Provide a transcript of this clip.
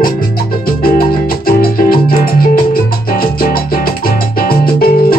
(no speech)